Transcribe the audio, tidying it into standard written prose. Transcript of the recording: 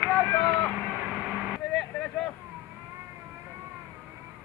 お願いします。